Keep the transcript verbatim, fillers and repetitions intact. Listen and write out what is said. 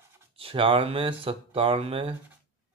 छियानवे सत्तानवे।